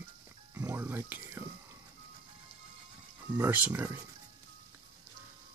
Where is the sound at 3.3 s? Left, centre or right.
Centre.